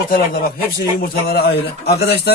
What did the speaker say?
Yumurtalarda bak, hepsinin yumurtaları ayrı. Arkadaşlar.